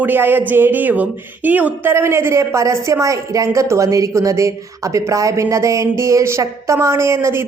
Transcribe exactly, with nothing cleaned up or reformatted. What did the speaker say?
കൂടിയായ J D യുവും ഈ ഉത്തരവിനെതിരെ പരസ്യമായി രംഗത്ത് വന്നിരിക്കുന്നത്. അഭിപ്രായ ഭിന്നത എൻ ഡി എയിൽ ശക്തമാണ് എന്നത്.